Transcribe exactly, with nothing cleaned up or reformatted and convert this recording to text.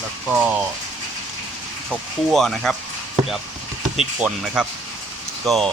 แล้วก็ ข้าวคั่วนะครับกับพริกป่นนะครับ ก็